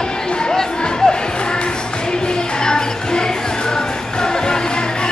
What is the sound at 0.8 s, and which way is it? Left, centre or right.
Music, left.